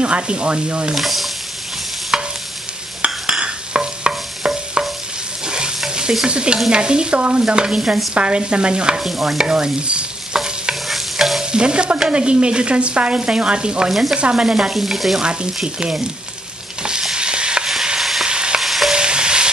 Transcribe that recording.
Yung ating onions. So, isusute din natin ito hanggang maging transparent naman yung ating onions. Then, kapag na naging medyo transparent na yung ating onions, sasama na natin dito yung ating chicken.